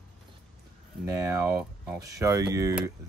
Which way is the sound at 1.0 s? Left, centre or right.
Centre.